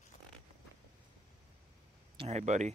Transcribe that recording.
All right, buddy.